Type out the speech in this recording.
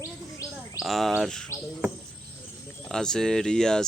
আর আছে রিয়াজ।